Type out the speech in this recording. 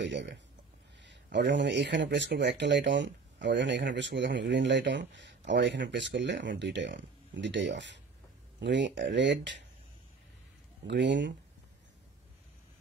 হয়ে যাবে। আবার যখন আমি এখানে প্রেস করবো একটা লাইট অন, আবার যখন এখানে প্রেস করবো তখন green light on, আবার এখানে প্রেস করলে আমার দুইটাই অন, দুইটাই of, green, red, green.